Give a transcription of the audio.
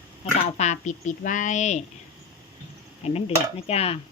แล้วก็เอาฝาปิดปิดไว้ ให้มันเดือดนะจ้า